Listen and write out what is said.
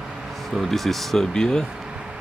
So this is Serbia.